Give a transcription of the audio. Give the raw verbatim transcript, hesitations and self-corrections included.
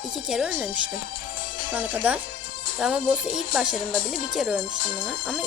İki kere ölmemiştim şu ana kadar. Ama boss'a ilk başladığımda bile bir kere ölmüştüm buna. Ama.